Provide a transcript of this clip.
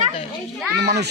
কিন্তু মানুষ।